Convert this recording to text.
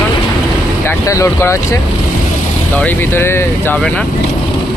Tractor load করা হচ্ছে, লরির ভিতরে যাবে না।